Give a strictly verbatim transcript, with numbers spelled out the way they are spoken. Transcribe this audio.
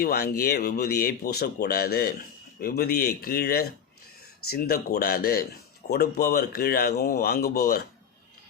வாங்கிய விபூதியை பூசக்கூடாது. விபூதியை கீழே சிந்தக்கூடாது. கொடுப்பவர் கீழாகவும் வாங்குபவர்.